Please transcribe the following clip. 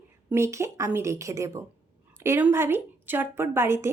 মেখে আমি রেখে দেব। এরমভাবেই চটপট বাড়িতে।